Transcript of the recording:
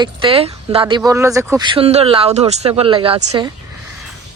দেখতে দাদি বলল যে খুব সুন্দর লাউ ধরছে বললে গাছে।